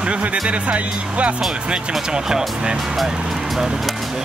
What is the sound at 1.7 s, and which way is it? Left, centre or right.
Speech, centre.